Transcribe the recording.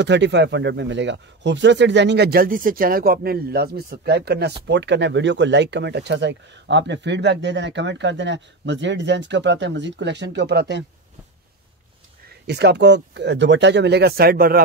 3500 में मिलेगा। खूबसूरत से डिजाइनिंग है। जल्दी से चैनल को आपने लाजमी सब्सक्राइब करना है, सपोर्ट करना है, वीडियो को लाइक कमेंट अच्छा सा एक आपने फीडबैक दे देना है, कमेंट कर देना है। मजीद डिजाइन के ऊपर आते हैं, मजीद कलेक्शन के ऊपर आते हैं। इसका आपको दुपट्टा जो मिलेगा साइड बॉर्डर।